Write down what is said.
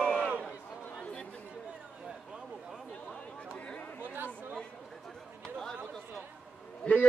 E